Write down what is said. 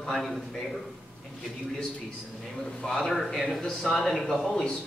Upon you with favor and give you his peace. In the name of the Father, and of the Son, and of the Holy Spirit.